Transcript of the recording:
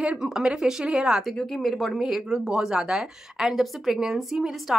मेरे facial hair आते हैं क्योंकि मेरे बॉडी में हेयर ग्रोथ बहुत ज़्यादा है। एंड जब से प्रेगनेंसी मेरी स्टार्ट